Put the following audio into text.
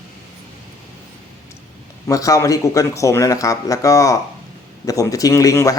เมื่อเข้ามาที่ Google Chrome แล้วนะครับ แล้วก็ เดี๋ยวผมจะทิ้งลิงก์ไว้